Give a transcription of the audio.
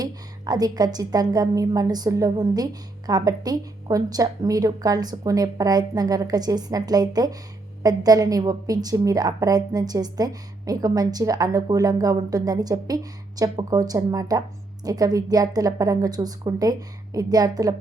అది ఖచ్చితంగా మీ మనసుల్లో ఉంది. కాబట్టి కొంచెం మీరు కలుసుకునే ప్రయత్నం కనుక చేసినట్లయితే, పెద్దలని ఒప్పించి మీరు ఆ ప్రయత్నం చేస్తే మీకు మంచిగా అనుకూలంగా ఉంటుందని చెప్పుకోవచ్చు అన్నమాట. ఇక విద్యార్థుల పరంగా చూసుకుంటే విద్యార్థుల.